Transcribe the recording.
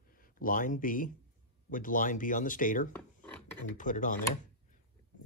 Line B, with line B on the stator, and you put it on there.